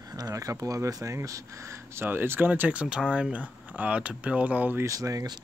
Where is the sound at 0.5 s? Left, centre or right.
Right.